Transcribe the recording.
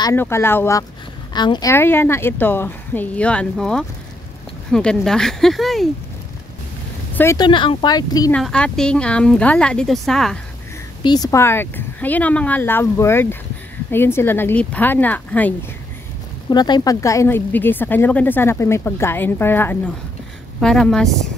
Gaano kalawak ang area na ito. Ayun, ho. Ang ganda. So ito na ang part 3 ng ating gala dito sa Peace Park. Ayun ang mga lovebird. Ayun sila naglipana. Ay. Wala tayong pagkain na ibibigay sa kanila. Maganda sana pa may pagkain para ano, para mas